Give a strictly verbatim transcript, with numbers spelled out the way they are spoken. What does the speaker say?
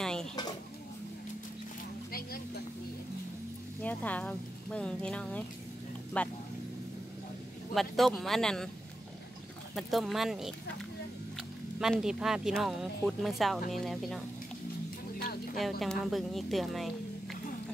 ญ่ เดี๋ยวถามเบิ่งพี่น้องเอ้ย บัด บัดต้มอันนั้น บัดต้มมันอีก มันที่พาพี่น้องขุดเมื่อเช้านี่นะพี่น้อง เดี๋ยวจังมาเบิ่งอีกเตือใหม่